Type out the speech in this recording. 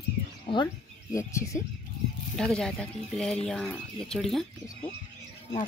और ये अच्छे से ढक जाए ताकि गिलहरियाँ या चिड़ियाँ इसको ना।